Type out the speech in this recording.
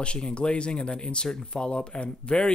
Polishing and glazing, and then insert and follow up, and very